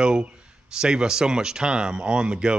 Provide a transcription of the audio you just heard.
Save us so much time on the go.